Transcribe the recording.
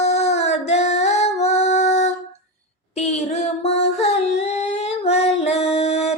மாதவா திருமகள் வளர்.